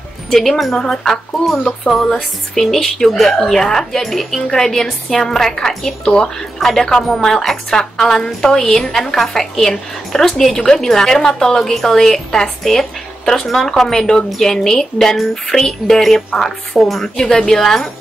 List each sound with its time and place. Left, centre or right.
0.3 s a woman's voice: centre
17.2 s a woman's voice: centre